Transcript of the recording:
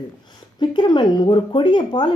விக்கிரமன் ஒரு கொடிய பாலை.